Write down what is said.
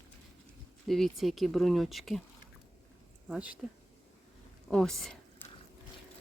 Дивіться, які бруньочки. Бачите? Ось.